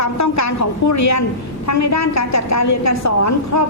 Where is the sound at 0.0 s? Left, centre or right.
Left.